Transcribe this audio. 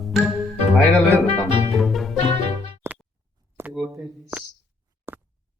Viral হয়ে যেতাম।